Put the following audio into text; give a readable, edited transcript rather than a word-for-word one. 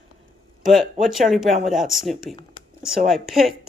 But what's Charlie Brown without Snoopy? So I picked.